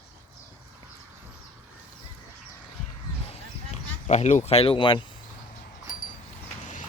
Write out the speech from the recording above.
ไปลูกใครลูกมัน